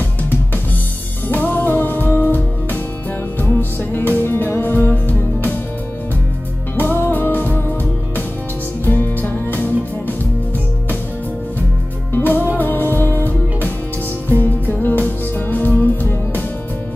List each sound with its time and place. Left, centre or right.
1.3 s music: left
6.8 s music: left
8.8 s music: left
12.1 s music: left